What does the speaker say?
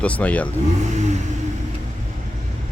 Noktasına geldi.